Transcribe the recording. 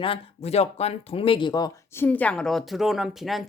무조건 동맥이고 심장으로 들어오는 피는